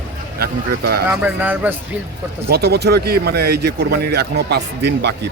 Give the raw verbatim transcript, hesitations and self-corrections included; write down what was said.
এখন ক্রেতা আমরা নার্ভাস ফিল করতেছি। গত বছরে কি মানে এই যে কোরবানির এখনো পাঁচ দিন বাকি।